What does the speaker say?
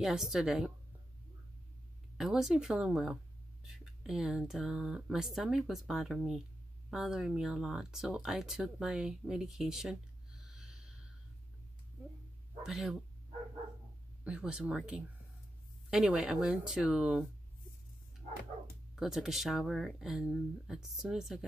Yesterday, I wasn't feeling well, and my stomach was bothering me a lot. So I took my medication, but it wasn't working. Anyway, I went to go take a shower, and as soon as I got